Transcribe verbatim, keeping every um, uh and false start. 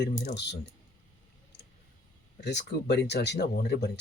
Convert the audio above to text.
మీదనే వస్తుంది. రిస్క్ భరించాల్సింది ఆ ఓనరే భరించాలి.